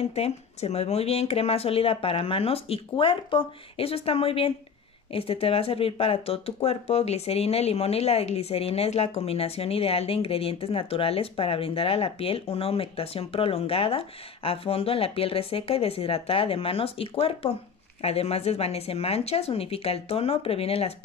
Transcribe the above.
Se mueve muy bien, crema sólida para manos y cuerpo. Eso está muy bien. Este te va a servir para todo tu cuerpo. Glicerina, el limón y la glicerina es la combinación ideal de ingredientes naturales para brindar a la piel una humectación prolongada a fondo en la piel reseca y deshidratada de manos y cuerpo. Además desvanece manchas, unifica el tono, previene las